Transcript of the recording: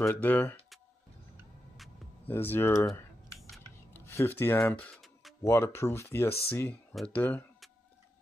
Right there is your 50 amp waterproof ESC right there.